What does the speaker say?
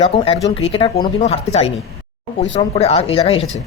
এরকম একজন ক্রিকেটার কোনোদিনও হারতে চায়নি, পরিশ্রম করে আজ এই জায়গায় এসেছে।